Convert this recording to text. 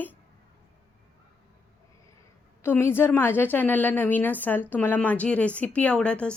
तुम्ही जर माझ्या चॅनलला नवीन असाल, तुम्हाला माझी रेसिपी आवडत असेल.